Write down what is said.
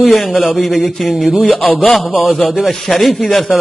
انقلابی و یک چنین نیروی آگاه و آزاده و شریفی در.